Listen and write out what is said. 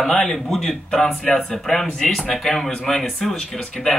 Канале будет трансляция. Прямо здесь, на Cam with Manny. Ссылочки раскидаем.